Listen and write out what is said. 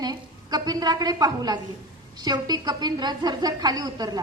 कपिंद्राकडे पाहू लागली. शेवटी कपिंद्र झरझर खाली उतरला.